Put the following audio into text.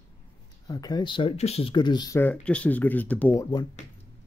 Okay, so just as good as the bought one.